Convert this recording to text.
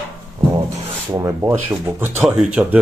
От, хто не бачив, бо питають, а де.